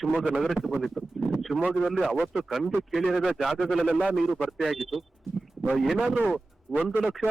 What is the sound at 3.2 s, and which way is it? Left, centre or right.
Speech, centre.